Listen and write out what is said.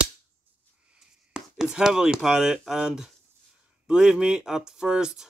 It's heavily padded, and believe me, at first